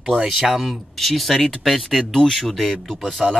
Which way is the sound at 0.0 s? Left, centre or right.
Centre.